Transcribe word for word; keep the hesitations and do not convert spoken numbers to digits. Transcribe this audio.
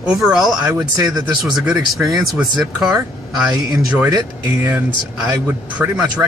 Overall, I would say that this was a good experience with Zipcar. I enjoyed it, and I would pretty much recommend.